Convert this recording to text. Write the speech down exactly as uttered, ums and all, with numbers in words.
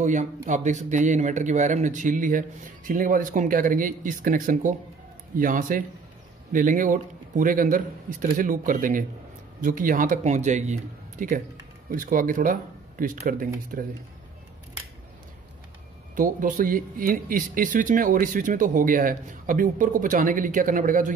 तो यहाँ आप देख सकते हैं ये इन्वर्टर की वायर हमने छील ली है। छीलने के बाद इसको हम क्या करेंगे, इस कनेक्शन को यहाँ से ले लेंगे और पूरे के अंदर इस तरह से लूप कर देंगे, जो कि यहाँ तक पहुँच जाएगी, ठीक है। और इसको आगे थोड़ा ट्विस्ट कर देंगे इस तरह से। तो दोस्तों ये इस इस स्विच में और इस स्विच में तो हो गया है। अभी ऊपर को पहुँचाने के लिए क्या करना पड़ेगा, जो।